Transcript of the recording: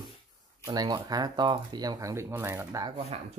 Con này ngọn khá là to thì em khẳng định con này đã có hạm.